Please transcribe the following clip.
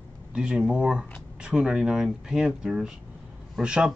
DJ Moore, 299 Panthers. Rashad